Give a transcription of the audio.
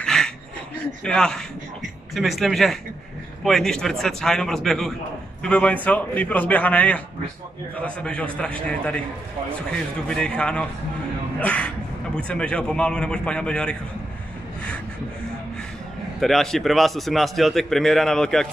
Já si myslím, že po jedné čtvrtce třeba jenom rozběhu by byl něco líp rozběhaný. A zase běžel strašně, je tady suchý vzduch vydejcháno. A buď jsem běžel pomalu, nebo Španěl běžel rychle. Tadeáši, pro vás v 18 letech premiéra na velké akci.